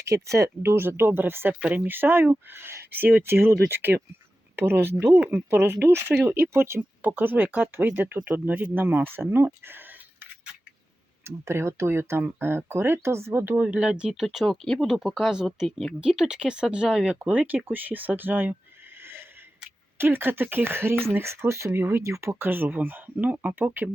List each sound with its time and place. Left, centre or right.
0.0 s speech: right
1.6 s speech: centre
11.3 s speech: right; by 14.3 s centre
14.3 s speech: centre
15.6 s speech: centre
16.0 s speech: centre; by 18.5 s right
20.0 s speech: right